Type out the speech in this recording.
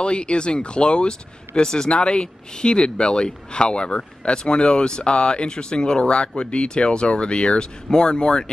Belly is enclosed. This is not a heated belly, however. That's one of those interesting little Rockwood details over the years. More and more.